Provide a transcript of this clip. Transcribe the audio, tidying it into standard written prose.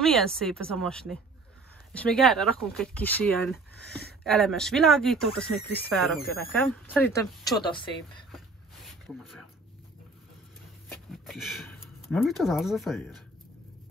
Milyen szép ez a mosni. És még erre rakunk egy kis ilyen elemes világítót, azt még Krisz felrakja nekem. Szerintem csodaszép. Kis. Nem mit az ez a fehér?